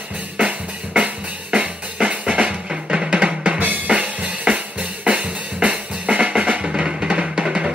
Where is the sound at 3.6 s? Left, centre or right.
Right.